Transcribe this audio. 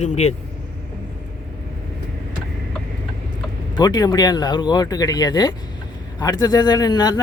முடியாது, போட்டியிட முடியாது, இல்லை அவருக்கு ஓட்டு கிடைக்காது. அடுத்த தேர்தல் என்னாருன்னா.